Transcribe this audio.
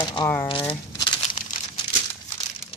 Are.